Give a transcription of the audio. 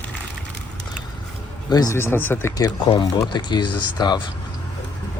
Ну і, звісно, це таке комбо, такий застав.